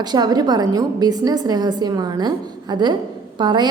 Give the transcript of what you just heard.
പക്ഷെ അവർ പറഞ്ഞു ബിസിനസ് രഹസ്യമാണ്, അത് പറയാൻ.